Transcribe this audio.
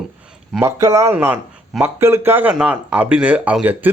மக்களால் நான், மக்களுக்காக நான் அப்படின்னு அவங்க.